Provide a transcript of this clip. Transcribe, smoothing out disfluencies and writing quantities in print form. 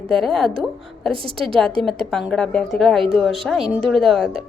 ಇದ್ದರೆ ಅದು ಪರಿಶಿಷ್ಟ ಜಾತಿ ಮತ್ತು ಪಂಗಡ ಅಭ್ಯರ್ಥಿಗಳ 5 ವರ್ಷ, ಹಿಂದುಳಿದ.